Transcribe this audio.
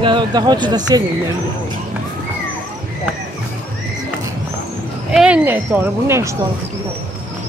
Da hoćeš da sjedim negdje. E, ne torbu, ne torbu.